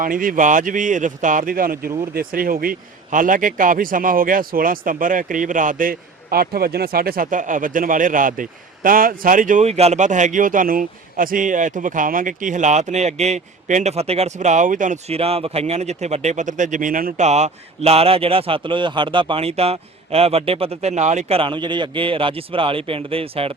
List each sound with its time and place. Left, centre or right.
0.0 s speech: right